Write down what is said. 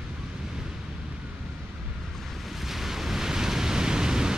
(no speech)